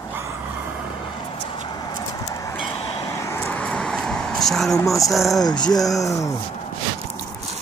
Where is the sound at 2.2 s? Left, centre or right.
Left.